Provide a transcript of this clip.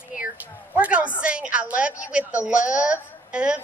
Here. We're going to sing I Love You with the Love of.